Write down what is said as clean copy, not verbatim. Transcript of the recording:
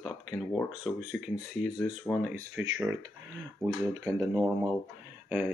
Setup can work. So as you can see, this one is featured with a kind of normal.